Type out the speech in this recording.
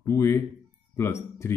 2a plus 3.